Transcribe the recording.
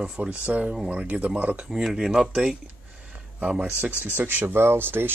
47. Want to give the model community an update on my 66 Chevelle station.